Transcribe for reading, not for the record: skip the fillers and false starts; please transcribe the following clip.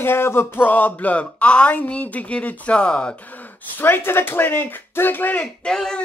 Have a problem. I need to get it solved. Straight to the clinic. To the clinic.